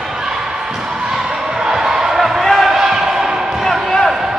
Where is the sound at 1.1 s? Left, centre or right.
Centre.